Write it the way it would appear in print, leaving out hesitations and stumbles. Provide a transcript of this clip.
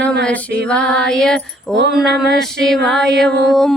நம சிவாய, ஓம் நம சிவாய, ஓம்.